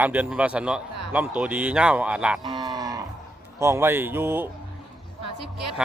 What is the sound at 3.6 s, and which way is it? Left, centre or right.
Speech, centre.